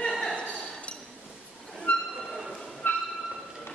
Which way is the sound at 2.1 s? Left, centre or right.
Centre.